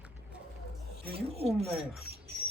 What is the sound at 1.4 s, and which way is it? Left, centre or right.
Speech, right.